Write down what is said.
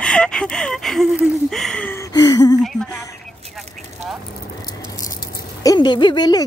Ay, marami din silang pito. Hindi, bibili.